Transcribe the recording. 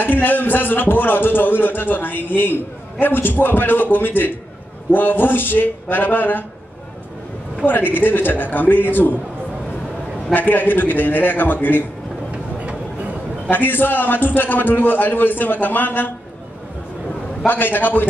Lakini na wewe mzazi unapoona watoto wawili watatu wana hing, hebu chukua pale, uwe committed, wavushe barabara. Bora ni kitendo cha dakika 2 tu na kila kitu kitaendelea kama kilivyo. Lakini swala la matuta kama alivyosema kamanda, mpaka itakapo.